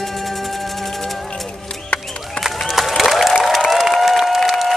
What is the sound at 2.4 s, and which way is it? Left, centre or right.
Applause, left.